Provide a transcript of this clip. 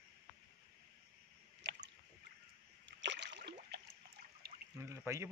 പയ്യെ.